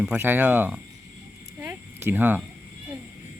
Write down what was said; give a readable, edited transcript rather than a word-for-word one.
Pho saib ho. Kin ho.